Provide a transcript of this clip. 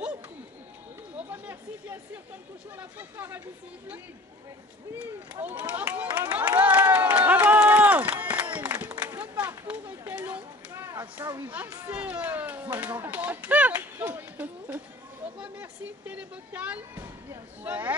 Beaucoup. On remercie bien sûr, comme toujours, la fanfare invisible. Oui. Bravo. Bravo. Le parcours était long. Ah ça oui. Assez et tout. On remercie Télébocal. Ouais.